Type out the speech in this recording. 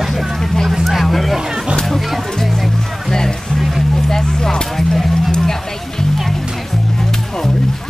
Potato salad. Lettuce. That's slaw right there. We got baked beans.